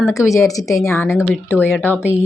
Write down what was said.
എന്നൊക്കെ വിചാരിച്ചിട്ടേ ഞാനങ്ങ് വിട്ടുപോയി കേട്ടോ. അപ്പോൾ ഈ